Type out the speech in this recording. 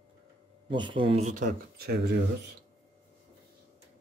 Musluğumuzu takıp çeviriyoruz.